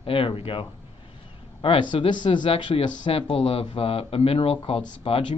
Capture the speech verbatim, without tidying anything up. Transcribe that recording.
There we go. All right, so this is actually a sample of uh, a mineral called spodumene.